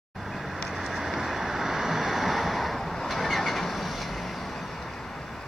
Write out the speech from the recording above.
(no speech)